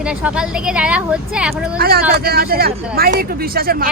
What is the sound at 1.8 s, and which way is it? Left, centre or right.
Speech, right.